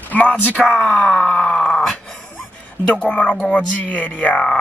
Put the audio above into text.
マジかー。ドコモの 5G エリア。